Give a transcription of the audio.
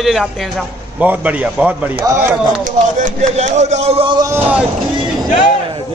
लाते हैं साहब। बहुत बढ़िया, बहुत बढ़िया, अच्छा काम। जय।